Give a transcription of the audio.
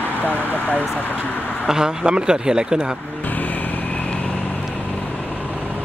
กำลังจะไปสัตหีบ อ่าฮะแล้วมันเกิดเหตุอะไรขึ้นนะครับ